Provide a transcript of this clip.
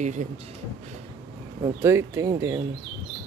Gente. Não tô entendendo.